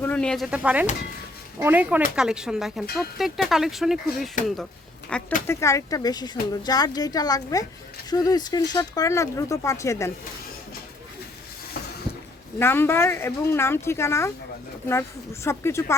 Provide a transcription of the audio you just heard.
নিয়ে যেতে পারেন। অনেক অনেক কালেকশন দেখেন, প্রত্যেকটা কালেকশনই খুবই সুন্দর, একটার থেকে আরেকটা বেশি সুন্দর। যার যেটা লাগবে শুধু স্ক্রিনশট করেন আর দ্রুত পাঠিয়ে দেন। নাম্বার এবং নাম ঠিকানা আপনার সব কিছু।